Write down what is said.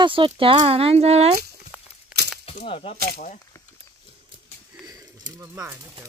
Số cha nên ra lấy. Đúng rồi, ra bài hỏi.